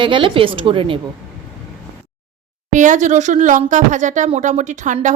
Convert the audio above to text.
গেলে পেস্ট করে নেব। পেঁয়াজ রসুন লঙ্কা ভাজাটা মোটামুটি ঠান্ডা।